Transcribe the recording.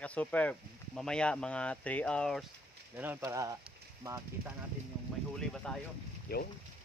Super, mamaya mga 3 hours, gano'n, para makita natin yung may huli ba tayo. Yun.